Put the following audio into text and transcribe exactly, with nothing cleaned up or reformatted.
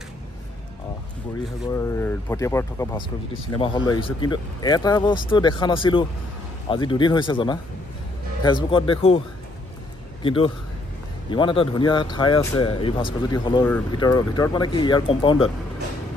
গৌৰীসাগৰ ভটিয়াপাৰাত থকা ভাস্কৰজ্যোতি চিনেমা হললৈ আহিছোঁ, কিন্তু এটা বস্তু দেখা নাছিলোঁ, আজি দুদিন হৈছে জনা। ফেচবুকত দেখোঁ, কিন্তু ইমান এটা ধুনীয়া ঠাই আছে এই ভাস্কৰজ্যোতি হলৰ ভিতৰৰ ভিতৰত, মানে কি ইয়াৰ কম্পাউণ্ডত।